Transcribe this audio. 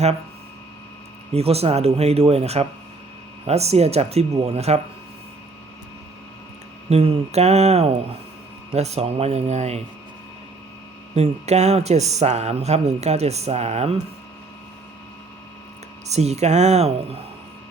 ครับ มีโฆษณาดูให้ด้วยนะครับ รัสเซียจับที่บวกนะครับ 19 และ 2 มายังไง 1973 ครับ 1973 49